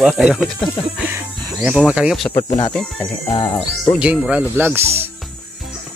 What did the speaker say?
Ayan po mga kalingap, support po natin. Bro J Morelo Vlogs.